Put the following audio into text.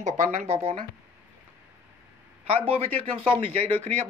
ប៉ុណ្ណឹងបងប្អូនណា។ ហើយមួយវិញទៀតខ្ញុំសូមនិយាយដូចគ្នា។